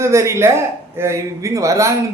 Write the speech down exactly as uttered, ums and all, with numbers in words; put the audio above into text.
தெரியல, அஹ் இவங்க வர்றாங்கன்னு.